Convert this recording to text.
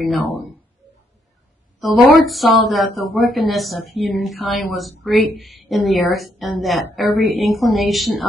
Known. The Lord saw that the wickedness of humankind was great in the earth, and that every inclination